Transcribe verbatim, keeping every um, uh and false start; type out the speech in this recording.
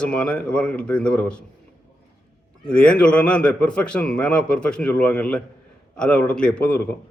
விவரங்கள் தெரிந்தவர் அவர். இது ஏன் சொல்கிறேன்னா, அந்த perfection, man of perfection சொல்லுவாங்கல்ல, அது அவர் இடத்துல எப்போதும் இருக்கும்.